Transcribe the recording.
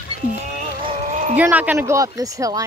You're not going to go up this hill, I